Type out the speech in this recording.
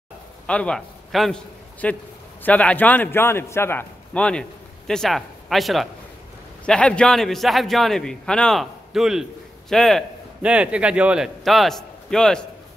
4 5 6 7، جانب جانب، 7 8 9 10. سحب جانبي، سحب جانبي. هنا دول س نت. اقعد يا ولد. تاس يوس.